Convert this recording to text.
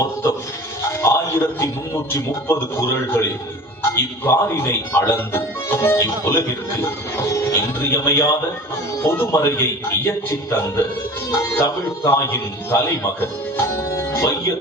மொத்தம் 1330 குறள்களில் இப்பாரினை அளந்து இவ்வுலகிற்கு இன்றியமையாத பொதுமறையை இயற்றித் தந்த தமிழ் தாயின் தலைமகன் வைய.